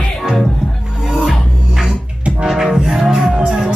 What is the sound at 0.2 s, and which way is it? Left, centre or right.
Music, centre.